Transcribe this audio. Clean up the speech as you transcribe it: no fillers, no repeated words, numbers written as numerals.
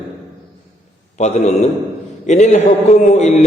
11. ഇനിൽ ഹുക്കുമു.